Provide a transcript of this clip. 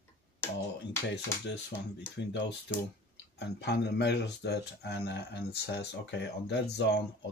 or in case of this one, between those two, and panel measures that and says, okay, on that zone or